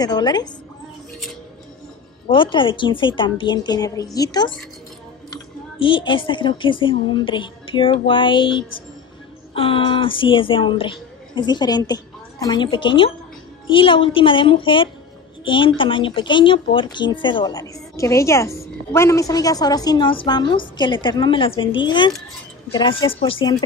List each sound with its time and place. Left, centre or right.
0.0 s speech: centre
2.2 s speech: centre
5.8 s a woman's voice: centre